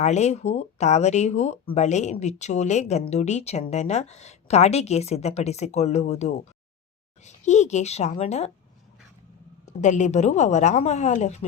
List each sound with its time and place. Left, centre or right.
0.0 s speech: left
9.8 s speech: left